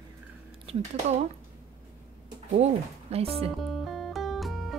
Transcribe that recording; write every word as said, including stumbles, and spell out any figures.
좀 뜨거워? 오, 나이스.